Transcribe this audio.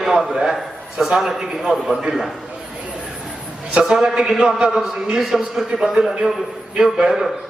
ಅಂದ್ರೆ ಸಸಾಲಟ್ಟಿಗೆ ಇನ್ನೂ ಅದು ಬಂದಿಲ್ಲ. ಸಸಾಲಟ್ಟಿಗೆ ಇನ್ನೂ ಅಂತ ಅದೊಂದು ಇಂಗ್ಲಿಷ್ ಸಂಸ್ಕೃತಿ ಬಂದಿಲ್ಲ. ನೀವು ಬೆಳೆದು.